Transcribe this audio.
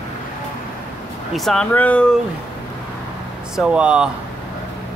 Nissan Rogue. So,